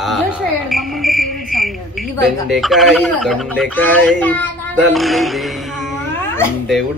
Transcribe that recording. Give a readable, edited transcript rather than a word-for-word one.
ಜೋಶ ಹೇಳು, ಮಮ್ಮಂದು favourite song ಯಾವುದು ಇವಾಗ? ಬೆಂಡೆಕಾಯಿ ತೊಂಡೆಕಾಯಿ ತಲ್ಲಿದೆ ಉಂಡೆ.